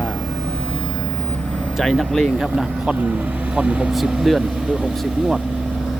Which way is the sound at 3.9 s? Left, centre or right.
Centre.